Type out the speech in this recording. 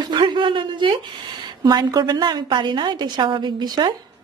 পরিমাণ অনুযায়ী। মাইন্ড করবেন না, আমি পারি না, এটাই স্বাভাবিক বিষয়।